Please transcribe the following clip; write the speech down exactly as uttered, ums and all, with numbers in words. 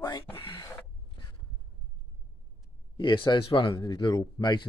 Wait. Yeah, so it's one of the little maintenance.